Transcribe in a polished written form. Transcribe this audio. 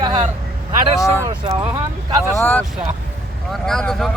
হাটের সমস্যা, অহন কাজের সমস্যা। কাজের।